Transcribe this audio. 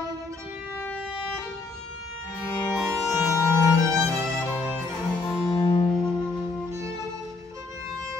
(no speech)